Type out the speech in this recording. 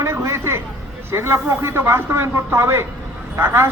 অনেক হয়েছে, সেগুলো প্রকৃত বাস্তবায়ন করতে হবে। ঢাকা।